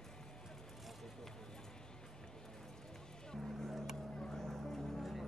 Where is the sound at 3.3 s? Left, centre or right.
Centre.